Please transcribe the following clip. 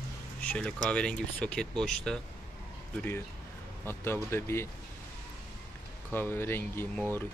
Şöyle kahverengi bir soket boşta duruyor. Hatta burada bir kahverengi, mor,